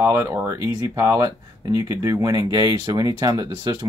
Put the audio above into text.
or EasyPilot, then you could do when engaged. So anytime that the system